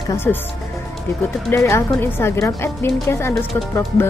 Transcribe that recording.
Kasus. Dikutip dari akun Instagram @dinkes_prov.